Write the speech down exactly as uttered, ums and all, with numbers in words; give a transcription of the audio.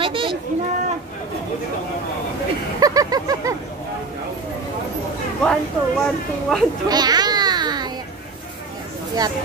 啲。 One, two, one, two, one, two. 哎呀，一。